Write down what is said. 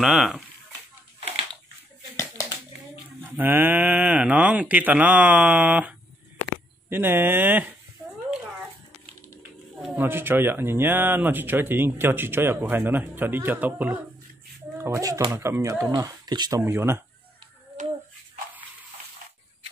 Nè. À, nó thì ta nó thế nè. Nó chỉ chơi vậy, nhá, nó chỉ chơi thì cho chỉ chơi vậy của hai nữa này, cho đi cho tao luôn. Có chỉ tao nó cầm nhỏ tao nó thì chỉ tao một nè.